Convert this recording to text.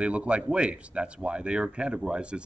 They look like waves. That's why they are categorized as